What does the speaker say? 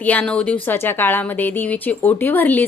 या 9 दिवसाच्या काळामध्ये देवीची ओटी भरली.